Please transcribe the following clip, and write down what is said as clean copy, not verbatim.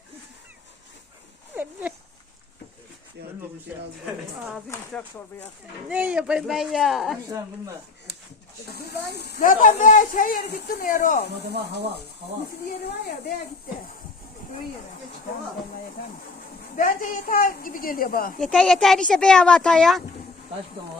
Ağzın çok çorba yaptın. Ne yapayım ben ya? Sen bilme. Zaten ben şey yeri gitti mi yer o? Adama hava al, hava al. Misli yeri var ya, beye gitti. Köyün yeri. Bence yeter gibi geliyor bana. Yeter yeter işte be havata ya. Kaç bir hava.